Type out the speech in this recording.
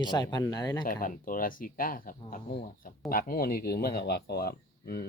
มีสายพันธุ์อะไรนะ สายพันธุ์โตราซิก้าครับปากมั่วครับปากมั่วนี่คือเมื่อกับว่าเขาว่า